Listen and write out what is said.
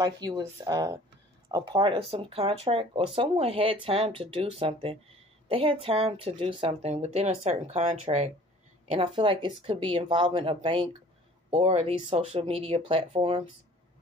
Like you was a part of some contract, or someone had time to do something. They had time to do something within a certain contract. And I feel like this could be involving a bank or these social media platforms.